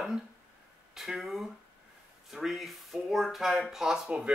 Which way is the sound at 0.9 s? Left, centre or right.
Centre.